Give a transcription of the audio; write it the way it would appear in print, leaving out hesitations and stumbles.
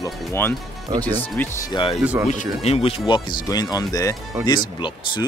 Block 1, which is in which work is going on there. Okay. This block 2.